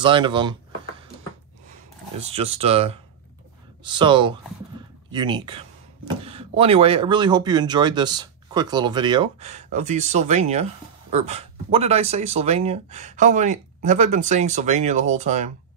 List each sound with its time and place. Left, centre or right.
0.0 s speech: centre
2.1 s speech: centre
4.7 s a sound: centre
5.1 s speech: centre